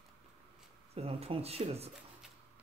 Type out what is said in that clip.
这种通气的纸。